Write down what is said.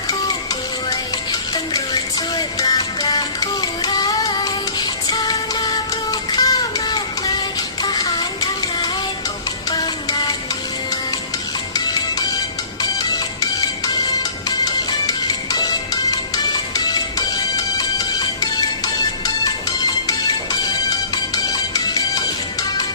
ผู้ป่วย ตำรวจช่วยปราบปรามผู้ร้าย ชาวนาปลูกข้าวมากมาย ทหารทั้งหลายปกป้องบ้านเมือง